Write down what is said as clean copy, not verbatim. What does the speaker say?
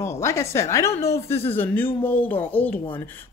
Like I said, I don't know if this is a new mold or old one.